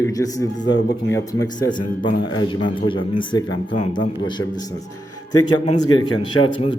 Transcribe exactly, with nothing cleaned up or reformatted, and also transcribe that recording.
Ücretsiz yıldızlama bakımı yaptırmak isterseniz bana Ercüment Hocam Instagram kanalından ulaşabilirsiniz. Tek yapmanız gereken şartımız